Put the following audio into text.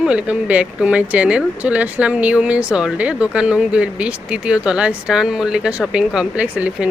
Welcome back to my channel. চলে আসলাম new means ওয়ার্ল্ডে, দোকান নং 2-20, তৃতীয় তলা, Eastern Mallika shopping complex, Elephant.